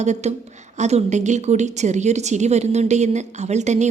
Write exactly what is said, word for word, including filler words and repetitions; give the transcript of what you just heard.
ഭാഗത്തും അതുണ്ടെങ്കിൽ കൂടി ചെറിയൊരു ചിരി വരുന്നുണ്ട് എന്ന് അവൾ തന്നെ.